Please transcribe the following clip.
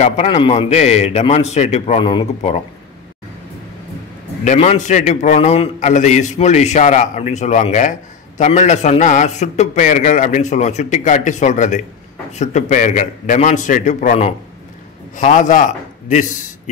அப்புறம் நம்ம வந்து டெமான்ஸ்ட்ரேட்டிவ் ப்ரோனவுனுக்கு போகிறோம். டெமான்ஸ்ட்ரேட்டிவ் ப்ரோனவுன் அல்லது இஸ்முல் இஷாரா அப்படின்னு சொல்லுவாங்க. தமிழில் சொன்னால் சுட்டுப்பெயர்கள் அப்படின்னு சொல்லுவோம். சுட்டி காட்டி சொல்கிறது சுட்டுப்பெயர்கள், டெமான்ஸ்ட்ரேட்டிவ் ப்ரோனவுன். ஹாதா திஸ்.